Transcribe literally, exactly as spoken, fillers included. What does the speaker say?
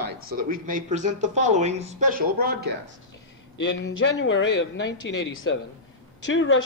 So that we may present the following special broadcast. In January of nineteen eighty-seven, two Russian